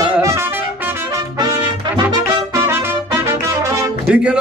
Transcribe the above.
Y que